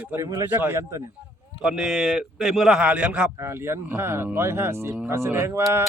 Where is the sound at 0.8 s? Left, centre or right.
Right.